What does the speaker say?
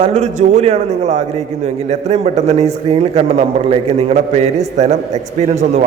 നല്ലൊരു ജോലിയാണ് നിങ്ങൾ ആഗ്രഹിക്കുന്നുവെങ്കിൽ എത്രയും പെട്ടെന്ന് തന്നെ ഈ സ്ക്രീനിൽ കണ്ട നമ്പറിലേക്ക് നിങ്ങളുടെ പേര്, സ്ഥലം, എക്സ്പീരിയൻസ് ഒന്ന്.